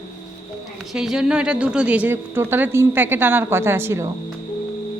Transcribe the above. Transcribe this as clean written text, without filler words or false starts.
সেই জন্য এটা দুটো দিয়েছে। টোটালে 3 প্যাকেট আনার কথা ছিল।